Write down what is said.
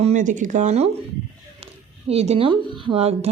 9కి గాను ఈ దినం వాగ్దానం.